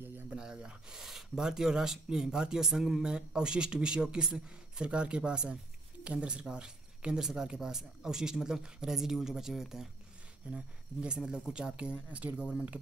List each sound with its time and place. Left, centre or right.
0.3 s speech: centre
10.5 s speech: centre